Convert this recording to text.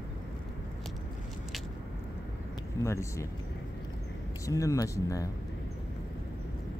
김마리 씨, 씹는 맛 있나요?